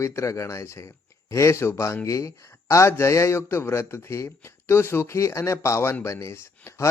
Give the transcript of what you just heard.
પવિત્ર ગણાય છે. હે શુભાંગી, આ જયાયુક્ત વ્રતથી તું સુખી અને પાવન બનીશ.